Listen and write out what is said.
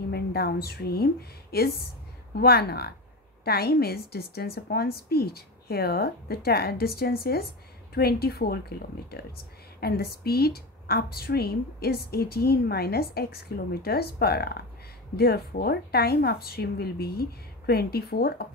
And downstream is 1 hour. Time is distance upon speed. Here the distance is 24 kilometers and the speed upstream is 18 minus x kilometers per hour. Therefore, time upstream will be 24.